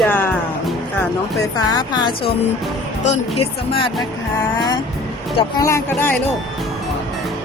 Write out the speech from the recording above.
จ้าค่ะน้องไฟฟ้าพาชมต้นคริสต์มาสนะคะ จับข้างล่างก็ได้ลูก